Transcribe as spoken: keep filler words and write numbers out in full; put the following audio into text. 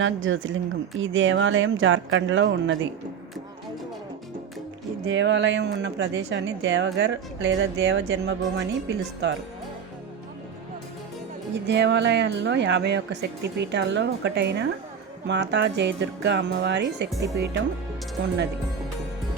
జ్యోతిర్లింగం. ఈ దేవాలయం జార్ఖండ్లో ఉన్నది. ఈ దేవాలయం ఉన్న ప్రదేశాన్ని దేవఘర్ లేదా దేవ జన్మభూమి అని పిలుస్తారు. ఈ దేవాలయాల్లో యాభై ఒక్క శక్తిపీఠాల్లో ఒకటైన మాతా జయదుర్గ అమ్మవారి శక్తిపీఠం ఉన్నది.